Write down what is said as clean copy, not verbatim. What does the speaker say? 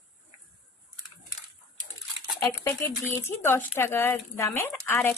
এক প্যাকেট দিয়েছি 10 টাকা দামের, আর এক